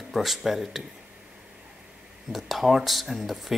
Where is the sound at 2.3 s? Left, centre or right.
Centre.